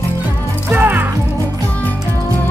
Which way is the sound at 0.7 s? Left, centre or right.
Right.